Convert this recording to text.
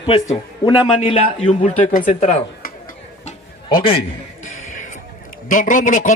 Puesto, una manila y un bulto de concentrado. Ok. Don Rómulo.